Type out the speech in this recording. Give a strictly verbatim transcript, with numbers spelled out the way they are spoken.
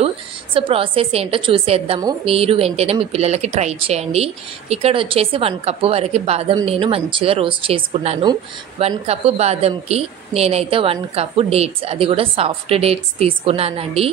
So process ఏంటో చూసేద్దాము. మీరు వెంటనే మీ పిల్లలకి ట్రై చేయండి. ఇక్కడ వచ్చేసి వన్ కప్పు వరకు బాదం నేను మంచిగా రోస్ట్ చేసుకున్నాను. వన్ కప్పు బాదంకి నేనైతే one cup dates, అది కూడా సాఫ్ట్ డేట్స్ తీసుకున్నానండి.